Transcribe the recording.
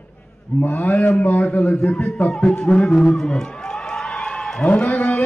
మాయ మాటలు చెప్పి తప్పించుకుని తిరుగుతున్నారు. అవునా కాదా?